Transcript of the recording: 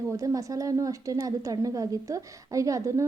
ಹೋದೆ. ಮಸಾಲೆನೂ ಅಷ್ಟೇ, ಅದು ತಣ್ಣಗಾಗಿತ್ತು. ಈಗ ಅದನ್ನು.